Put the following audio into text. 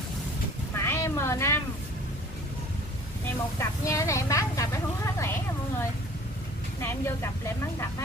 Mã M5. Này một cặp nha, này em bán một cặp em không bán lẻ nha mọi người. Này em vô cặp là em bán cặp.